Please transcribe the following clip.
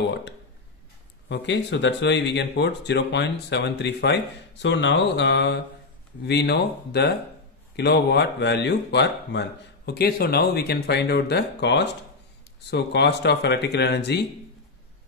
Kilowatt. Okay, so that's why we can put 0.735. So now we know the kilowatt value per month. Okay, so now we can find out the cost. So cost of electrical energy.